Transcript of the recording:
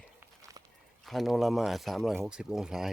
พาโนรามา 360 องศา